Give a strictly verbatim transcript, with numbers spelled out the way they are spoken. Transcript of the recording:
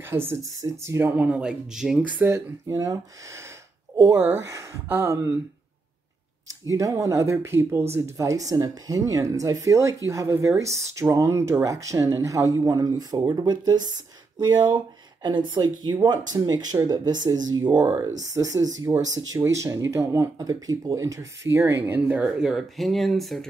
Because it's, it's, you don't want to like jinx it, you know, or, um, you don't want other people's advice and opinions. I feel like you have a very strong direction in how you want to move forward with this, Leo. And it's like you want to make sure that this is yours. This is your situation. You don't want other people interfering in their, their opinions, their